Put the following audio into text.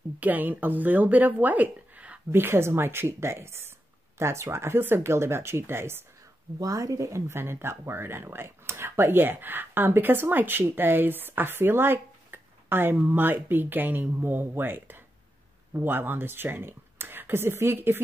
gain a little bit of weight because of my cheat days. That's right. I feel so guilty about cheat days. Why did I invent that word anyway? But yeah, because of my cheat days, I feel like I might be gaining more weight while on this journey. Because if you